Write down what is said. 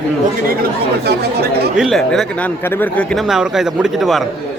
Okay, நீங்களும் பொங்கல் சாப்பிட போறீங்களா? இல்லை, எனக்கு நான் கடுமையாக கேட்கணும். நான் அவருக்கா இதை முடிச்சிட்டு வரேன்.